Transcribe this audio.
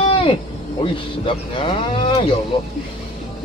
Wih, sedapnya, ya Allah.